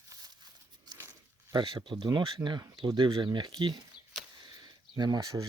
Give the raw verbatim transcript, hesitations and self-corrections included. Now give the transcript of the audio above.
Перше плодоношення, плоди вже м'які, нема що.